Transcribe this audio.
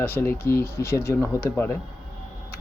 আসলে কি কিসের জন্য হতে পারে।